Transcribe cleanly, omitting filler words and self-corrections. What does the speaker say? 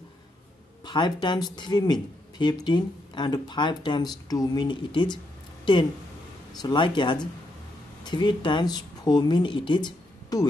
5 times 3 mean 15 and 5 times 2 mean it is 10. So like as 3 times 4 mean it is 12.